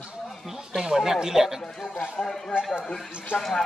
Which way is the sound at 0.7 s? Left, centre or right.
Centre.